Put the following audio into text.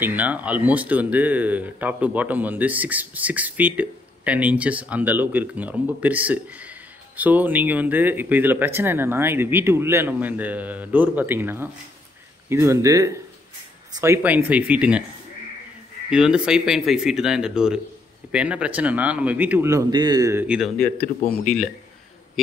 பார்த்தீங்கன்னா ஆல்மோஸ்ட் வந்து top to bottom வந்து 6 feet 10 inches அந்த அளவுக்கு இருக்குங்க. ரொம்ப பெருசு. ஸோ நீங்கள் வந்து இப்போ இதில் பிரச்சனை என்னென்னா, இது வீட்டு உள்ளே நம்ம இந்த டோர் பார்த்தீங்கன்னா இது வந்து 5.5 ஃபீட்டுங்க. இது வந்து 5.5 ஃபீட்டு தான் இந்த டோரு. இப்போ என்ன பிரச்சனைனா, நம்ம வீட்டு உள்ளே வந்து இதை வந்து எடுத்துகிட்டு போக முடியல.